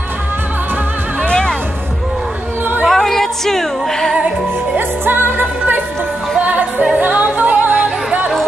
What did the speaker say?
Yeah. Warrior two. It's time to face the facts that I'm the one who got.